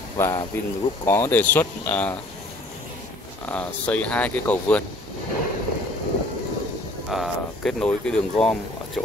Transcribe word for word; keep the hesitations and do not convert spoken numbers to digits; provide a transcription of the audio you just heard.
Và Vingroup có đề xuất à, à, xây hai cái cầu vượt à, kết nối cái đường gom ở chỗ.